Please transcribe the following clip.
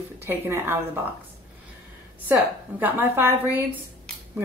Taken it out of the box. So I've got my 5 reeds. I'm